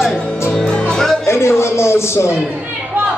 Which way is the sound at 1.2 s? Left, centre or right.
Left.